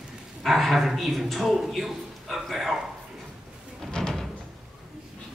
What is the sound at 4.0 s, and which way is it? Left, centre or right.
Door, centre.